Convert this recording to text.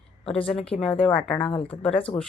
बरेचजण खिम्यामध्ये वाटाणा घालतात, बऱ्याच गोष्टी.